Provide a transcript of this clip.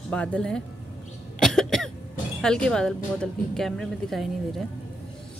बादल हैं, हल्के बादल, बहुत हल्के, कैमरे में दिखाई नहीं दे रहे।